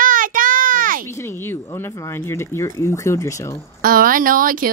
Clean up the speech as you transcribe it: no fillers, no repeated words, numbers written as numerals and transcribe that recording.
Die! Die! I should be hitting you. Oh, never mind. You killed yourself. Oh, I know I killed.